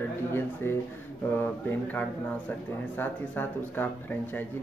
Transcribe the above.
DL से pan card बना सकते हैं, साथ ही साथ उसका फ्रेंचाइजी।